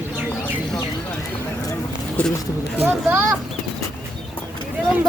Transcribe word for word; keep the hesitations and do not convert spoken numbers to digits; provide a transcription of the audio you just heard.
পরিবেশ তো খুবই সুন্দর।